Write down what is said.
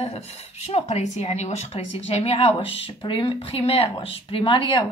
شنو قريتي، يعني واش قريتي الجامعة، واش primaire، واش primaria.